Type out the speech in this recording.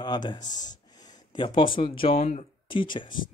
others. The Apostle John teaches.